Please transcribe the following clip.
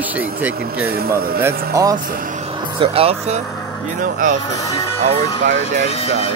Appreciate taking care of your mother. That's awesome. So Elsa, you know Elsa, she's always by her daddy's side.